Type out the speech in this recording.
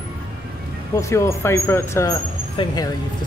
What's your favourite thing here that you've